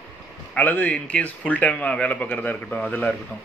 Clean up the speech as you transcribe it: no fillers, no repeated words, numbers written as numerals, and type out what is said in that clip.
அல்லது in case full time வேலை பார்க்குறதா இருக்கட்டும், அதெல்லாம் இருக்கட்டும்.